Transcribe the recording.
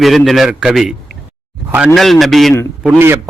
விருந்தினர் கவி. அண்ணல் நபியின் புண்ணிய.